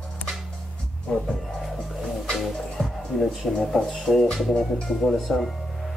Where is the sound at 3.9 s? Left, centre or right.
Centre.